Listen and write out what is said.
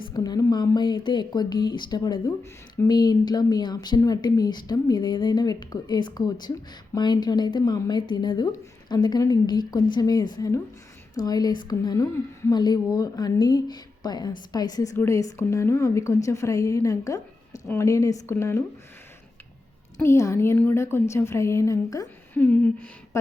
వేసుకున్నాను. మా అమ్మాయి అయితే ఎక్కువ గీ ఇష్టపడదు. మీ ఇంట్లో మీ ఆప్షన్ బట్టి మీ ఇష్టం, మీరు ఏదైనా వేసుకోవచ్చు. మా ఇంట్లోనైతే మా అమ్మాయి తినదు, అందుకని నేను గీ కొంచెమే వేసాను. ఆయిల్ వేసుకున్నాను. మళ్ళీ అన్నీ స్పైసెస్ కూడా వేసుకున్నాను. అవి కొంచెం ఫ్రై అయినాక ఆనియన్ వేసుకున్నాను. ఈ ఆనియన్ కూడా కొంచెం ఫ్రై అయినాక.